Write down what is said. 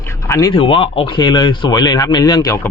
อันนี้ถือว่าโอเคเลยสวยเลยนะครับในเรื่องเกี่ยวกับ